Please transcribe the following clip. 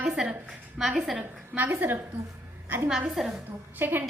मागे सरक, मागे सरक, मागे सरक तू आधी, मागे सरक तू. सेकंड.